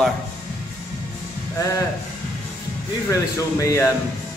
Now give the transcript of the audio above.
You've really showed me.